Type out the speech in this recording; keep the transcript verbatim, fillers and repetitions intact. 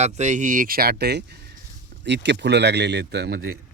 आता ही एकशे आठ आहे, इतके फुलं लागलेले आहेत म्हणजे.